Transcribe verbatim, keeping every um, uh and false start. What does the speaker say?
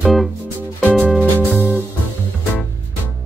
(no speech)